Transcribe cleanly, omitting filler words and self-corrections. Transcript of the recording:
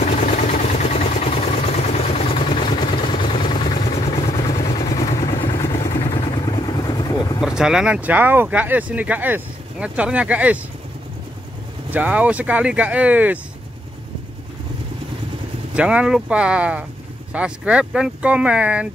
Oh, perjalanan jauh guys ini guys, ngecornya guys. Jauh sekali guys. Jangan lupa subscribe dan komen.